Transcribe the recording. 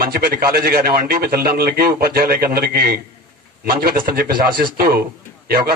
మంచి పేరు కాలేజీ కానివ్వండి, మీ తల్లిదండ్రులకి ఉపాధ్యాయులకి అందరికీ మంచి పేరు తెస్తారని చెప్పేసి ఆశిస్తూ ఈ అవకాశం.